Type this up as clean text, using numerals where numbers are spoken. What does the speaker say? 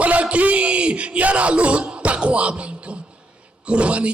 ওয়ালাকিন ইয়ানালুহুত তাকওয়া মিনকুম। কুরবানি।